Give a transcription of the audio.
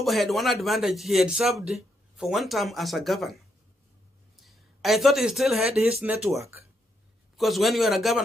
Had one advantage, he had served for one term as a governor. I thought he still had his network, because when you are a governor,